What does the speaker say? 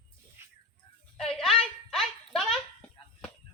এই এই এই দাঁড়া।